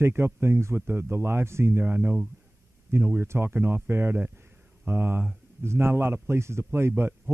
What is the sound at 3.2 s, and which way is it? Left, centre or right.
A man's voice, right.